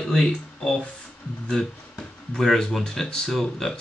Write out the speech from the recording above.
Slightly off the where I was wanting it, so that's